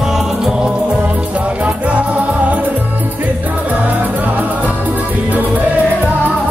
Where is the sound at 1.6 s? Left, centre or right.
Right.